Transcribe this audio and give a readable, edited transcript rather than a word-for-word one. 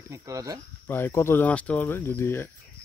Picnic করা যায়। প্রায় কতজন আসতে পারবে যদি?